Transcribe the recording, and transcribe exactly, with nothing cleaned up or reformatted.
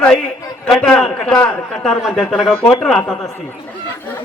नाही, कटार कटार. कटार म्हणतात त्याला का? क्वार्टर हातात असते.